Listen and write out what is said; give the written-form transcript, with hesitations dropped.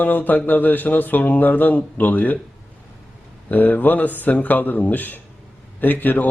Vanalı tanklarda yaşanan sorunlardan dolayı vana sistemi kaldırılmış. Ek yeri.